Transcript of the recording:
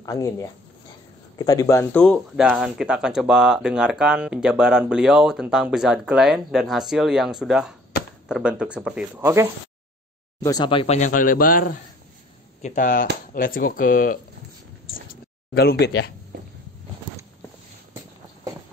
Angin ya. Kita dibantu dan kita akan coba dengarkan penjabaran beliau tentang Bezad Clan dan hasil yang sudah terbentuk seperti itu. Oke. Gak usah pakai panjang kali lebar. Kita let's go ke Galumpit ya.